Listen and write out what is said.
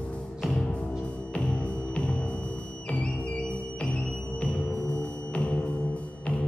(no speech)